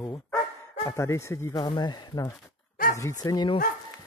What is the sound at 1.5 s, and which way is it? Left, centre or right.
Speech, left.